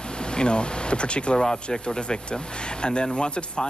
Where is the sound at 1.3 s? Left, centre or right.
Left.